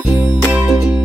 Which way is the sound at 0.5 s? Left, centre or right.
Centre.